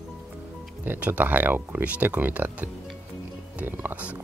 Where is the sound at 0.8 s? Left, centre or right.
Right.